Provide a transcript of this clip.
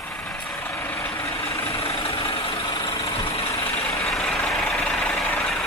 (no speech)